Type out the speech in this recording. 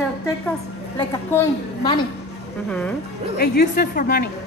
Take us like a coin, money. And use it for money.